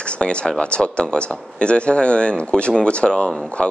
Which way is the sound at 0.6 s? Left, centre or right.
Left.